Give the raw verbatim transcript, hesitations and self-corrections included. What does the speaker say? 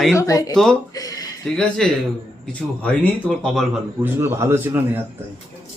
Line পড়তো, ঠিক আছে, কিছু হয়নি, তোমার কপাল ভালো, পুলিশগুলো ভালো ছিল নেহাত তাই।